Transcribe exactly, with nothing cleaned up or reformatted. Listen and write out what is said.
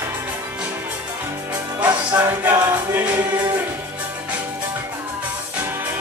Pasar Gambir.